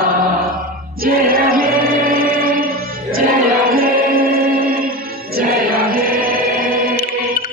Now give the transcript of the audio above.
जय हे, जय हे, जय हे।